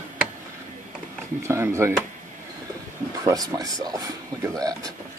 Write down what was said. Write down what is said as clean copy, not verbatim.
Sometimes I impress myself. Look at that.